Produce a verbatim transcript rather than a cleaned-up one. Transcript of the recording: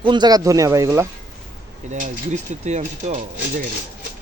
কোন জায়গার ধনিয়া ভাই এগুলা? এটা গৃহস্থ থেকে আনছি তো, এই জায়গায়।